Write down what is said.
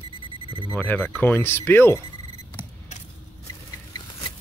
We might have a coin spill.